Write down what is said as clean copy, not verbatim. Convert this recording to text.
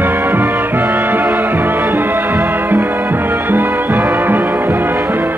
(no speech)